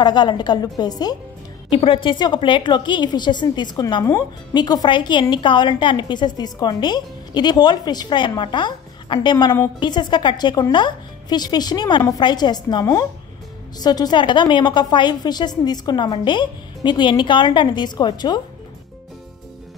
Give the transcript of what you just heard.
కడగాలండి కల్లుప్పేసి. ఇప్పుడు వచ్చేసి ఒక ప్లేట్లోకి ఈ ఫిషెస్ని తీసుకుందాము. మీకు ఫ్రైకి ఎన్ని కావాలంటే అన్ని పీసెస్ తీసుకోండి. ఇది whole fish fry అనమాట. అంటే మనము పీసెస్గా కట్ చేయకుండా ఫిష్ని మనము ఫ్రై చేస్తున్నాము. సో చూసారు కదా, మేము ఒక 5 ఫిషెస్ని తీసుకున్నామండి. మీకు ఎన్ని కావాలంటే అన్ని తీసుకోవచ్చు.